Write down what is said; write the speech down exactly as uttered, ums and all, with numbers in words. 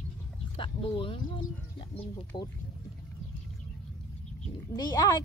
ដាក់បួងដាក់បួងពពុតឌីអើយ។